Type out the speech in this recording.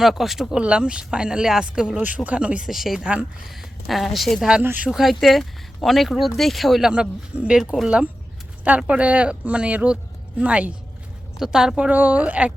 আমরা কষ্ট করলাম, ফাইনালি আজকে হলো শুকানো হয়েছে সেই ধান। সেই ধান শুকাইতে অনেক রোদ দেখে হইলো আমরা বের করলাম, তারপরে মানে রোদ নাই, তো তারপরেও এক।